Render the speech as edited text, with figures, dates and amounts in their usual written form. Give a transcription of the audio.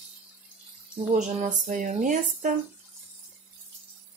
Ложим на свое место.